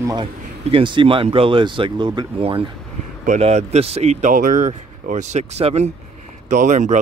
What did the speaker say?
You can see my umbrella is like a little bit worn, but this $8 or $6, $7 umbrella.